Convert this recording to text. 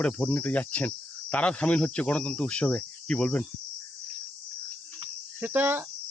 করে ভোট নিতে যাচ্ছেন, তারাও সামিল হচ্ছে গণতন্ত্র উৎসবে, কি বলবেন? সেটা।